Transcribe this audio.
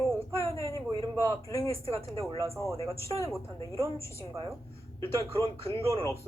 우파 연예인이 뭐 이른바 블랙리스트 같은 데 올라서 내가 출연을 못한다 이런 취지인가요? 일단 그런 근거는 없습니다.